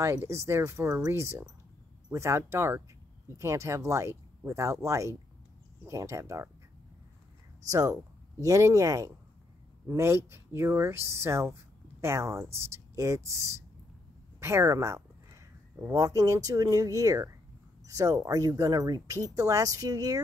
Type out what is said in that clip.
Is there for a reason. Without dark, you can't have light. Without light, you can't have dark. So, yin and yang. Make yourself balanced. It's paramount. We're walking into a new year. So, are you going to repeat the last few years?